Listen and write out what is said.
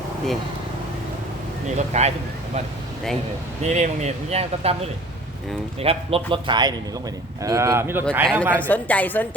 นี่ นี่รถขายที่นี่เห็นป่ะ ไหน นี่นี่มึงนี่มึงย่างตั้มๆด้วยนี่ อืม นี่ครับรถขายนี่นี่ลงไปนี่ นี่ มีรถขายนะมา สนใจสนใจ.